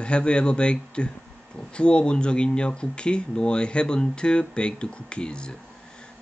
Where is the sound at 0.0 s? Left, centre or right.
Left.